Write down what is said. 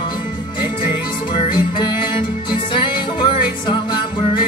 It takes worried man to sing a worried song. I'm worried.